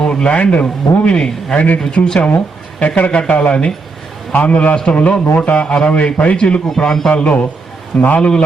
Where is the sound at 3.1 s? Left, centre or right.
Left.